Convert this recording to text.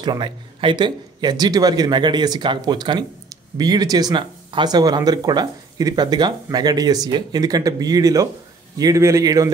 ఉన్నాయి. అయితే ఎస్జిటి వారికి ఇది మెగా డిఎస్సి కాకపోవచ్చు, కానీ బీఈడి చేసిన ఆశా వారందరికీ కూడా ఇది పెద్దగా మెగా డిఎస్సియే. ఎందుకంటే బీఈడిలో 7,700.